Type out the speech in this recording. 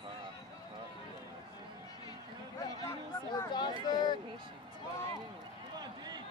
Well, I know some of them are patient, but I didn't.